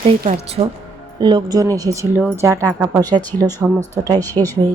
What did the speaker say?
বুঝতেই পারছো, লোকজন এসেছিল, যা টাকা পয়সা ছিল সমস্তটাই শেষ হয়ে।